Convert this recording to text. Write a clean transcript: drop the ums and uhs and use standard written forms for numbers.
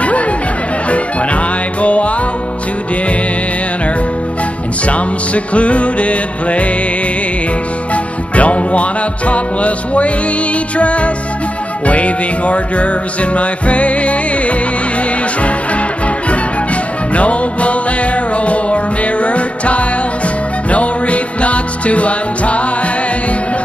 When I go out to dinner in some secluded place, don't want a topless waitress waving hors d'oeuvres in my face. No bolero or mirror tiles, no reef knots to untie.